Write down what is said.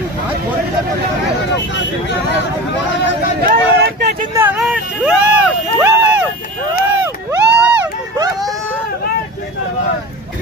जिंदाबाद।